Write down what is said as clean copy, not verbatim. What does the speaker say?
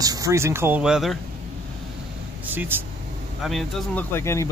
Freezing cold weather. Seats, I mean, it doesn't look like anybody.